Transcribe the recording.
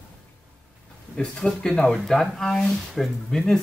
Es tritt genau dann ein, wenn mindestens